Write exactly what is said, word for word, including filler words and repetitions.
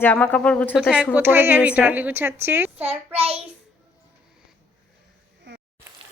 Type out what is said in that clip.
জামা কাপড় গুছোতে শুরু করে দিয়েছে। ট্রলি গুছাচ্ছি। সারপ্রাইজ।